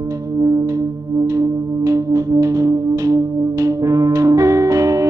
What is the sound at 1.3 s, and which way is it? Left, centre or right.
Music, right.